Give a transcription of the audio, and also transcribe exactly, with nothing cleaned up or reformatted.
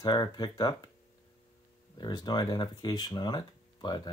Guitar I picked up, there is no identification on it, but